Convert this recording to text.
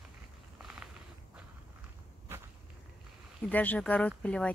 И даже огород поливать.